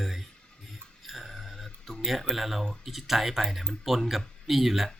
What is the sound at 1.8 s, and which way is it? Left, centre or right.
Speech, centre.